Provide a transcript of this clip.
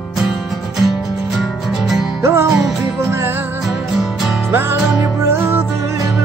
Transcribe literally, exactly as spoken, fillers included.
Come on, people now. Smile on your brother.